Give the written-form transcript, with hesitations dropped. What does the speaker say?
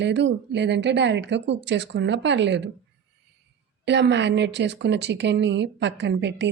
లేదు, లేదంటే డైరెక్ట్గా కుక్ చేసుకున్నా పర్లేదు. ఇలా మ్యారినేట్ చేసుకున్న చికెన్ని పక్కన పెట్టి.